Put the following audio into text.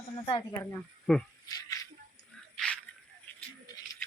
ഒന്ന് താഴ്ത്തിക്ക് ഇറങ്ങാം.